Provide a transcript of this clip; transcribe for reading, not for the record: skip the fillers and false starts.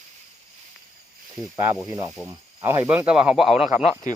ถือปลาบ่พี่น้องผม เอาให้เบิ่งแต่ว่าเฮาบ่เอาเนาะครับเนาะถือ